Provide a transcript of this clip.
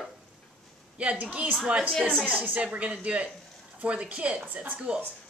Yeah, DeGeest watched this and she said we're going to do it for the kids at school.